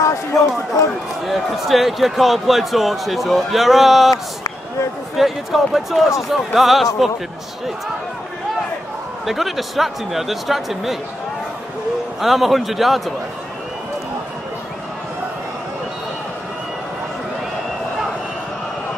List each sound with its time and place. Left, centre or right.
0.0 s speech: left
1.2 s speech: centre
5.1 s speech: centre
9.2 s speech: centre
12.2 s speech: centre